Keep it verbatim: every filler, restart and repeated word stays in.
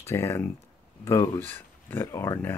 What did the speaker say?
Those that are now.